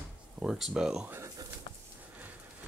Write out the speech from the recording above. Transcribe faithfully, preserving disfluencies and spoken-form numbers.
Works bell.